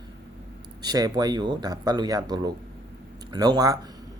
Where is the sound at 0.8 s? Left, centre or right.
Centre.